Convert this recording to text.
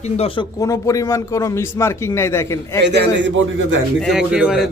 দর্শক, কোনো পরিমাণ কোনো মিসমার্কিং নাই দেখেন, এই দেখেন, এই যে বডিটা দেখেন, নিচে বডিটা একেবারে।